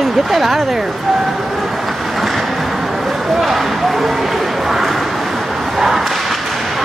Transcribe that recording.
Get that out of there.